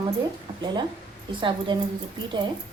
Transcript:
मध्ये आपल्याला हे साबुदाण्याचं जे पीठ आहे.